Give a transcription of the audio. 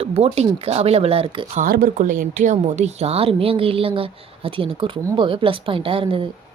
போட்டிங்க்கு அவைலபிளாக இருக்குது. ஹார்பருக்குள்ளே என்ட்ரி ஆகும்போது யாருமே அங்கே இல்லைங்க. அது எனக்கு ரொம்பவே ப்ளஸ் பாயிண்ட்டாக இருந்தது.